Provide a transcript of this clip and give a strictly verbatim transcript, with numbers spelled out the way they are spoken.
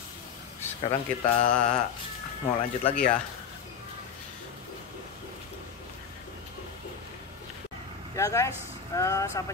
Sekarang kita mau lanjut lagi ya. Ya guys, eh, sampai.